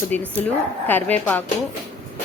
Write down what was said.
దినుసులు, కరివేపాకు.